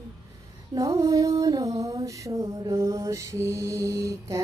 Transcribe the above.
Nayan Sarasi.